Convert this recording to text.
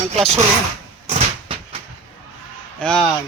Ang classroom. Ayan.